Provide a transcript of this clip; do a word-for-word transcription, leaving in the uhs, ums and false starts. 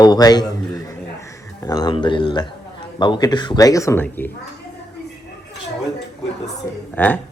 বাবু ভাই আলহামদুলিল্লাহ। বাবুকে একটু শুকাই গেছো নাকি? সবাই কইতেছে। হ্যাঁ।